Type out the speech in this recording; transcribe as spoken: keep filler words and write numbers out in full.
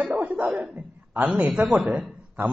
අවශ්‍යතාවයක් නැහැ. අන්න එතකොට.